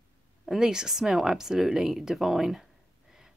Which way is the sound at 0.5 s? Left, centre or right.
Centre.